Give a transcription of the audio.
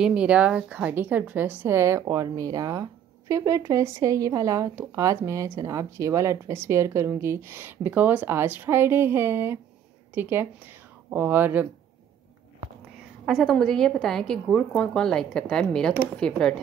ये मेरा खाड़ी का ड्रेस है और मेरा फेवरेट ड्रेस है ये वाला। तो आज मैं जनाब ये वाला ड्रेस वेयर करूँगी because आज फ्राइडे है, ठीक है। और अच्छा, तो मुझे ये बताएं कि गुड़ कौन कौन लाइक करता है? मेरा तो फेवरेट।